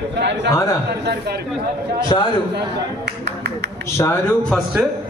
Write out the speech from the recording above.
ആരാ? ഷാരു. ഷാരു ഫസ്റ്റ്.